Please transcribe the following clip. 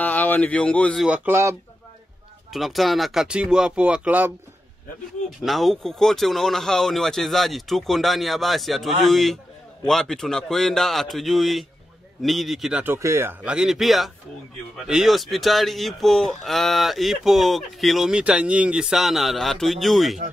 Hawa ni viongozi wa club, tunakutana na katibu hapo wa club, na huku kote unaona hao ni wachezaji. Tuko ndani ya basi, hatujui wapi tunakwenda, hatujui nini kinatokea. Lakini pia hii hospitali ipo kilomita nyingi sana, hatujui.